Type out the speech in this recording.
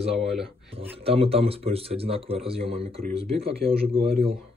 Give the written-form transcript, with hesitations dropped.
Вот. И там, и там используются одинаковые разъемы microUSB, как я уже говорил.